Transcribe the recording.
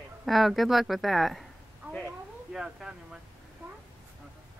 Oh, good luck with that. Okay. Yeah, coming.